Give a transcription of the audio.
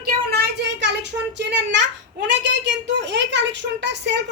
কেউ নাই যে এই কালেকশন চেনেন না, অনেকেই কিন্তু এই কালেকশনটা সেল।